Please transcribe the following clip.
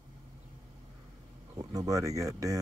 Hope nobody got damn.